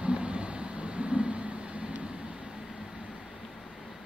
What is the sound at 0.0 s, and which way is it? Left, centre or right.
Vehicle, right.